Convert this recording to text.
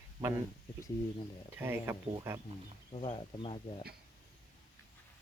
มัน FC นั่นแหละ ใช่ครับปู่ครับ เพราะว่าอาตมาจะ